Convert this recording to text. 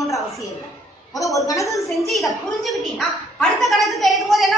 அவசியம் இல்லை. முதல் ஒரு கணக்கு செஞ்சு இதை புரிஞ்சுக்கிட்டீங்கன்னா அடுத்த கணக்குக்கு எழுதும்போது என்ன?